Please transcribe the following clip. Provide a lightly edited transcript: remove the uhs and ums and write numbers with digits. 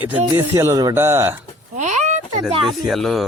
এটা দেশি আলু রে বেটা। হ্যাঁ তো। এটা দেশি আলু।